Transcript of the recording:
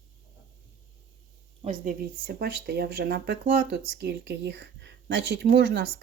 Ось дивіться, бачите, я вже напекла тут скільки їх. Значить, можна.